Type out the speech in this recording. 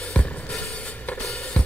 (no speech)